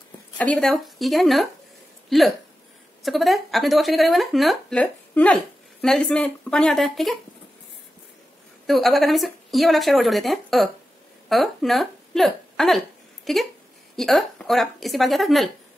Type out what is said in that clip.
अब ये बताओ ये क्या है, न ल, सबको पता है, आपने दो अक्षर करे हुए ना, न ल, नल, नल जिसमें पानी आता है, ठीक है। तो अब अगर हम इसमें ये वाला अक्षर और जोड़ देते हैं, अ न ल, अनल, ठीक है, ये अ और आप इसके बाद क्या था, नल।